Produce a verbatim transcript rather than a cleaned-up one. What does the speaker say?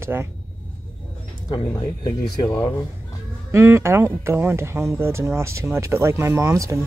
Today. I mean, like, like, do you see a lot of them? Mm, I don't go into Home Goods and Ross too much, but like my mom's been.